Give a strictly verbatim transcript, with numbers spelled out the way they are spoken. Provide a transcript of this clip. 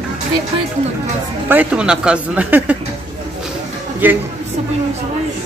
Поэтому наказано. Поэтому наказано. Я... С собой не взяла?